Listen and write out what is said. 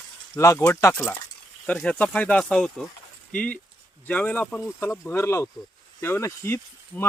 लागवड टाकला तर ह्याचा फायदा असा होतो की ज्यावेळेला आपण ऊसाला भर लावतो त्यावेळेला हीच.